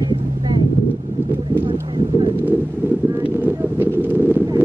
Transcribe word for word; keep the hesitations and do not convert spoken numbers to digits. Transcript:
Bay, called it Typhoon Coast, and he built.